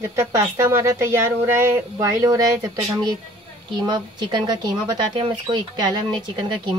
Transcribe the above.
जब तक पास्ता हमारा तैयार हो रहा है, बॉईल हो रहा है, जब तक हम ये कीमा, चिकन का कीमा बताते हैं। हम इसको एक प्याला हमने चिकन का कीमा।